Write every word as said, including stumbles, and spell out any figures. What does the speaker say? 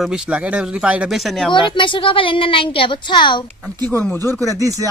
বিশ লাখ, এটা যদি পাই এটা বেছে নিয়ে আমরা। গরিব মানুষের কপালে না নাইন কে, বুঝছাও? আমি কি করবো, জোর করে দিছে।